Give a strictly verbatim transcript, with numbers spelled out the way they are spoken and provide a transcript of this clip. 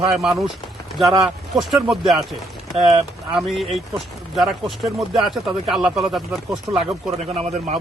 মানুষ যারা কষ্টের মধ্যে আছে, আহ, আমি এই কষ্ট, যারা কষ্টের মধ্যে আছে তাদেরকে আল্লাহ তাআলা যাতে তার কষ্ট লাঘব করেন। এখন আমাদের মা।